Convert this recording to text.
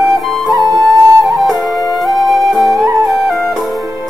(no speech)